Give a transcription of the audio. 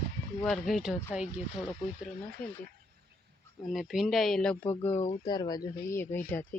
ગુવાર ગઈઢો થઈ ગયો, થોડોક ઉતરો નથી ને. અને ભીંડા એ લગભગ ઉતારવા જો, એ ગઈઢા થઈ.